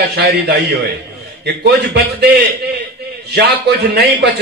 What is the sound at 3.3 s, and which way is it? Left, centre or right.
Speech, right.